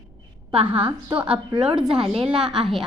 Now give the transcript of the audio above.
पहा, तो अपलोड झालेला आहे.